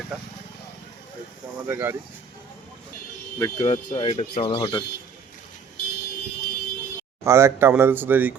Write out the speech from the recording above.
এটা হচ্ছে আমাদের গাড়ি, দেখতে পাচ্ছ, আর এটা হচ্ছে আমাদের হোটেল। আর একটা আপনাদের সাথে।